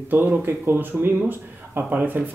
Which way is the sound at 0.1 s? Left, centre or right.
Right.